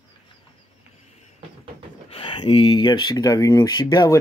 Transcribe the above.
И я всегда виню себя в